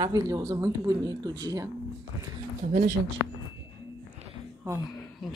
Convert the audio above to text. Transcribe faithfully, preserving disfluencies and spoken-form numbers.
Maravilhoso, muito bonito o dia. Tá vendo, gente? Ó.